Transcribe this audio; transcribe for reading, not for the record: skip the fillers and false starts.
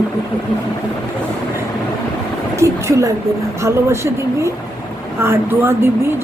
কিচ্ছু লাগবে না, ভালোবাসা দিবি আর দোয়া দিবি।